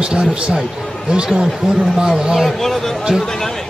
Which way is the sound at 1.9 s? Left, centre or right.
Centre.